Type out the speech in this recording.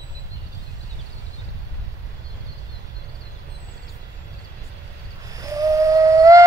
(no speech)